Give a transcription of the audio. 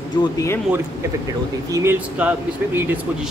जो होती हैं मोर अफेक्टेड होती है। फीमेल्स का इसमें प्री डिस्पोजिशन।